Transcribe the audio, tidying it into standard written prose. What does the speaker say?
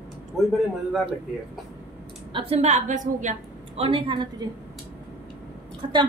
वही बड़े मजेदार लगती है। अब सिम्बा अब बस हो गया, और नहीं खाना तुझे, खत्म।